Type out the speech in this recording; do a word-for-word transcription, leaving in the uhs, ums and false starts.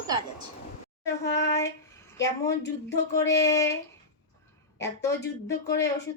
কাজ আছে। হয় কেমন যুদ্ধ করে, এত যুদ্ধ করে ওষুধ।